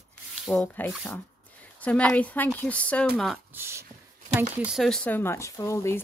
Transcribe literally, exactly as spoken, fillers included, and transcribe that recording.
wallpaper. So Mary, thank you so much. Thank you so, so much for all these.